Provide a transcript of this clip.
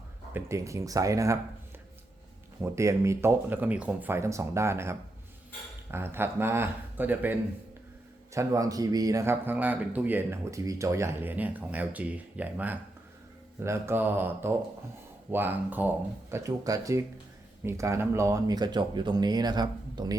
เป็นเตียง king size นะครับ หัวเตียงมีโต๊ะแล้วก็มีโคมไฟทั้งสองด้านนะครับ ถัดมาก็จะเป็น ชั้นวางทีวีนะครับ ข้างล่างเป็นตู้เย็นโอ้โหทีวีจอใหญ่เลยเนี่ยของ LG ใหญ่มาก แล้วก็โต๊ะ วางของกระจุกกระจิก มีกาน้ำร้อนมีกระจกอยู่ตรงนี้นะครับ ตรงนี้